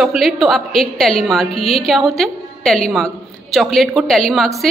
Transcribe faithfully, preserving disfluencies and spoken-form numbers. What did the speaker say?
Chocolate तो आप एक टेलीमार्क, ये क्या होते हैं, टेलीमार्क। चॉकलेट को टेलीमार्क से।